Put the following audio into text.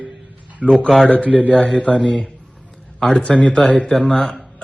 लोक अडकलेले आहेत आणि अडचणीत आहेत, त्यांना.